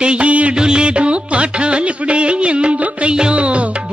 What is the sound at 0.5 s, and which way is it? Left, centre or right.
Music, right.